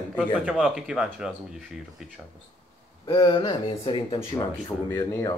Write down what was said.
Igen. Hogyha valaki kíváncsi rá, az úgy is ír a picsába. Nem, én szerintem simán ki fogom írni.